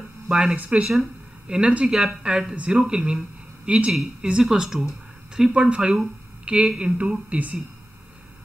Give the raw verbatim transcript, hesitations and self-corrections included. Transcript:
By an expression, energy gap at zero Kelvin E G is equals to three point five K into T C.